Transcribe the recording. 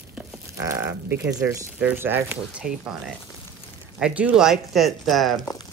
Because there's actual tape on it. I do like that the